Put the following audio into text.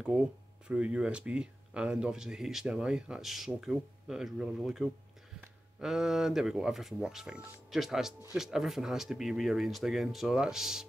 Go through USB and obviously HDMI. That's so cool. That is really, really cool. And there we go, everything works fine. Just everything has to be rearranged again, so that's